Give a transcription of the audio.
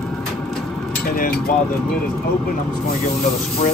And then while the lid is open, I'm just going to give it another spritz.